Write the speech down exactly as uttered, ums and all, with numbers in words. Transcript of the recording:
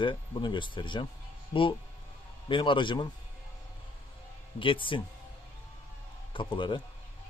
Bunu göstereceğim. Bu benim aracımın Getz'in kapıları.